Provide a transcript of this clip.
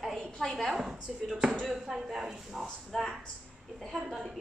A play bell, so if your dogs can do a play bell, you can ask for that. If they haven't done it